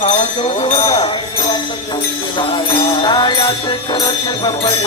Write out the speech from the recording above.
आवाज करू बरं का? काय असे करत बाप्पा.